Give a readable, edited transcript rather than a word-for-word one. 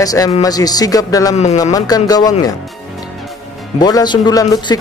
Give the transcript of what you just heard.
PSM masih sigap dalam mengamankan gawangnya. Bola sundulan Ludwig